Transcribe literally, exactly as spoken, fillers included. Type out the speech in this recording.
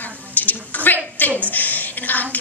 Are going to do great things, and I'm